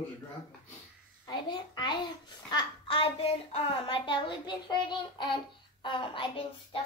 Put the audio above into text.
I've been, my belly been hurting and I've been stuck.